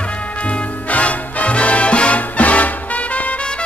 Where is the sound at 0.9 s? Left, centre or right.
Left.